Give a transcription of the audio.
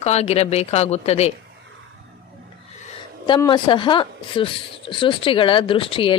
ಆಗಿರಬೇಕಾಗುತ್ತದೆ. ತಮ್ಮ ಸಹ ಸೃಷ್ಟಿಗಳ ದೃಷ್ಟಿಯಲ್ಲಿ.